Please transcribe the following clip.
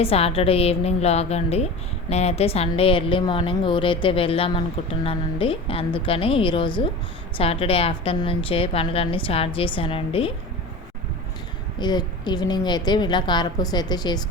Saturday evening vlog అండి. నేనైతే Sunday early morning ఊరైతే వెళ్దాం అనుకుంటున్నానండి. అందుకని ఈరోజు సాటర్డే ఆఫ్టర్నూన్ నుంచే పనులన్నీ స్టార్ట్ చేశానండి. ఇది ఈవినింగ్ అయితే ఇలా కారపూస అయితే.